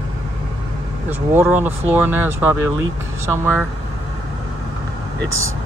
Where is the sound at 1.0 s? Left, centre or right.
Centre.